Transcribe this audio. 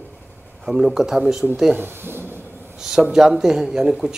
हम लोग कथा में सुनते हैं, सब जानते हैं, यानी कुछ।